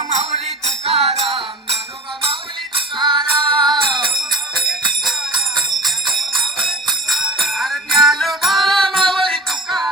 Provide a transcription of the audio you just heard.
Mauli Tukaram, Dnyanoba Mauli Tukaram. अरे ज्ञानोबा माऊली.